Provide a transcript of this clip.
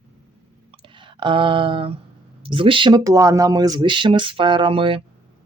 З вищими планами, з вищими сферами.